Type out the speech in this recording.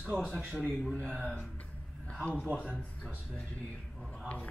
Course actually will, how important to a civil engineer or how.